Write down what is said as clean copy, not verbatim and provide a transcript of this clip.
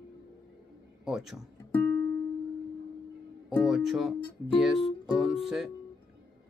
8. 8, 10, 11.